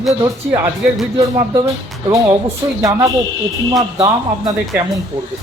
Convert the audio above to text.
তুলে ধরছি আজকের ভিডিওর মাধ্যমে এবং অবশ্যই জানাবো প্রতিমার দাম আপনাদের কেমন পড়বে।